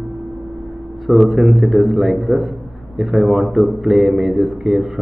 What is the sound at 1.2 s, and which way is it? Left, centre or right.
Speech, centre.